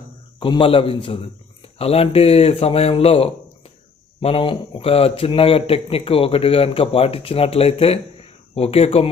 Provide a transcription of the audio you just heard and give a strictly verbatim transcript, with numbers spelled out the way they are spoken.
కొమ్మ లభించదు. అలాంటి సమయంలో మనం ఒక చిన్నగా టెక్నిక్ ఒకటి కనుక పాటించినట్లయితే ఒకే కొమ్మ.